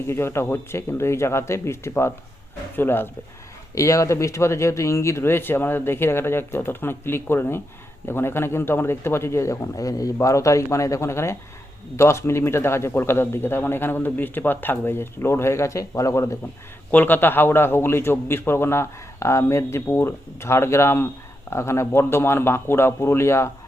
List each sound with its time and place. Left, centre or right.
0.1 s speech: left
3.8 s speech: left
16.9 s speech: left